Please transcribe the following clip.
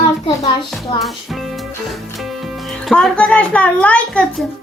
Arkadaşlar. Arkadaşlar, like atın.